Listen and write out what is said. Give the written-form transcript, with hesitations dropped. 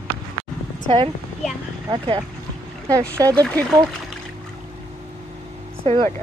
10? Yeah. Okay. Here, show the people. So look,